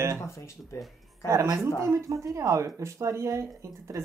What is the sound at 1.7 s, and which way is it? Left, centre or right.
Speech, right.